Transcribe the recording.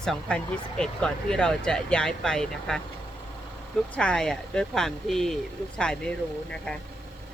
2021 ก่อนที่เราจะย้ายไปนะคะ ลูกชายอ่ะด้วยความที่ลูกชายไม่รู้นะคะ